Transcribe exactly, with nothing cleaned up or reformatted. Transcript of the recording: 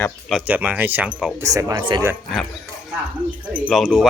ครับเราจะมาให้ช้างเป่าใส่บ้านใส่เรือนนะครับ ลองดูว่า